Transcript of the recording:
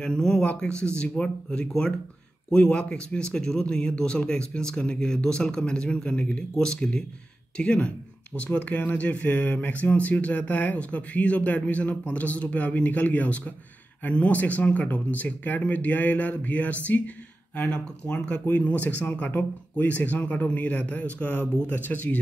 No work experience required, कोई work experience का जरूरत नहीं है 2 साल का एक्सपीरियंस करने के लिए, 2 साल का मैनेजमेंट करने के लिए कोर्स के लिए, ठीक है ना। उसके बाद क्या है ना, जो मैक्सिमम सीट रहता है उसका fees of the admission अब 1500 रुपये अभी निकल गया उसका। And no sectional cut off, CAT में DILR, VRC and आपका क्वांट का कोई no sectional cut off, कोई sectional cut off नहीं रहता है उसका, बहुत अच्छा चीज़ है।